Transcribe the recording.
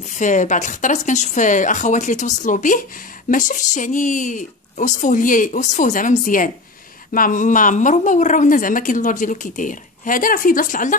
في بعض الخطرات كنشوف الأخوات اللي توصلوا به ما شفتش يعني وصفوه ليا، وصفوه زعما مزيان، ما عمرهم ما وراونا زعما كاين اللور ديالو كي داير. هذا راه فيه بلاصة العلاق.